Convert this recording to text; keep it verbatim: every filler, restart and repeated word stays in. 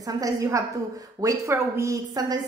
Sometimes you have to wait for a week. Sometimes.